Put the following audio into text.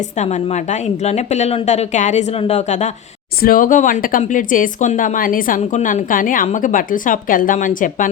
ఇస్తామన్నమాట. ఇంట్లోనే పిల్లలు ఉంటారు, క్యారేజీలు ఉండవు కదా. స్లోగా వంట కంప్లీట్ చేసుకుందామా అనేసి అనుకున్నాను. కానీ అమ్మకి బట్టల షాప్కి వెళ్దామని చెప్పాను.